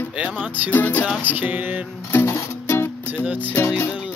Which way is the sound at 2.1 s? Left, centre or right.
Left.